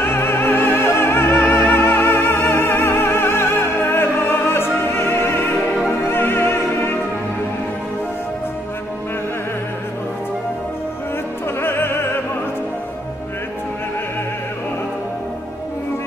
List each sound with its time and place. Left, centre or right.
0.0 s opera: left
6.0 s music: left
11.6 s opera: left